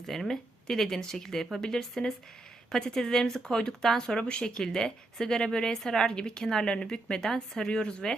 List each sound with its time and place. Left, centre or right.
0.0 s a woman's voice: centre